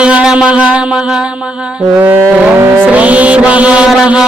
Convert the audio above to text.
నమః. ఓం శ్రీ.